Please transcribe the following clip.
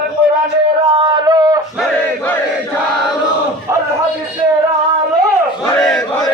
কোরআনের আলো ঘরে ঘরে জালো, আল হাদিসের আলো ঘরে ঘরে।